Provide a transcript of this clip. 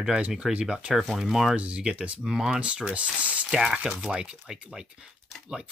It drives me crazy about Terraforming Mars is you get this monstrous stack of like